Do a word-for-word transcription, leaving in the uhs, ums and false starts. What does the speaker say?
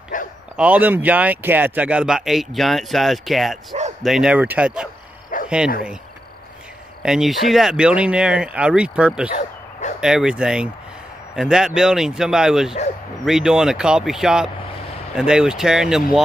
All them giant cats, I got about eight giant-sized cats. They never touch Henry. And you see that building there? I repurposed everything. And that building, somebody was redoing a coffee shop, and they was tearing them walls.